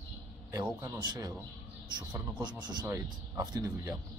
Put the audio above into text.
Εγώ κάνω SEO, σου φέρνω κόσμο στο site. Αυτή είναι η δουλειά μου.